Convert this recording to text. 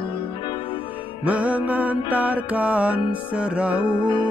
mengantarkan serau.